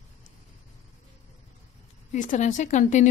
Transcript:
इस तरह से कंटिन्यू।